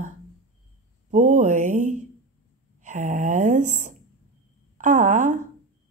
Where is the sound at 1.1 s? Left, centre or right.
Right.